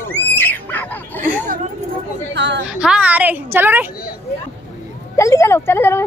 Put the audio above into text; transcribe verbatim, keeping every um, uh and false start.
हाँ आ रहे, चलो रे जल्दी चलो चलो चलो।